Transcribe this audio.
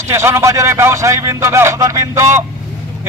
Station বাজারে ব্যবসায়ীবৃন্দ, ব্যবসাদারবৃন্দ।